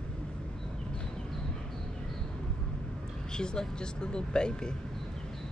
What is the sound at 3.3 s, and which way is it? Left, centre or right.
Speech, left.